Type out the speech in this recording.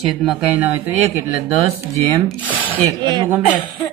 છેદમાં કંઈ ના હોય તો એક, એટલે 10 જેમ 1. એટલું કમ્પ્લીટ.